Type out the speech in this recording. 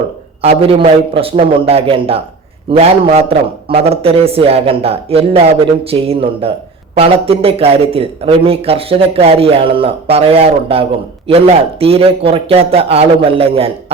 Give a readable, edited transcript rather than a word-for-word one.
അവരുമായി പ്രശ്നമുണ്ടാകേണ്ട. ഞാൻ മാത്രം മദർ തെരേസയാകണ്ട, എല്ലാവരും ചെയ്യുന്നുണ്ട്. പണത്തിന്റെ കാര്യത്തിൽ റിമി കർശനക്കാരിയാണെന്ന് പറയാറുണ്ടാകും. എന്നാൽ തീരെ കുറയ്ക്കാത്ത ആളുമല്ല ഞാൻ.